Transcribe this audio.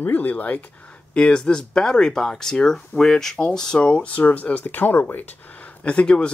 Really like is this battery box here, which also serves as the counterweight. I think it was